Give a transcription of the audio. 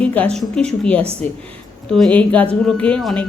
গাছ শুকিয়ে শুকিয়ে আসছে। তো এই গাছগুলোকে অনেক।